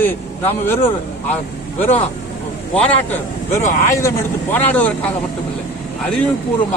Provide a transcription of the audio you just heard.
நாம வெறும் போராட்டம், வெறும் ஆயுதம் எடுத்து போராடுவதற்காக மட்டுமில்லை, அறிவுபூர்வமாக.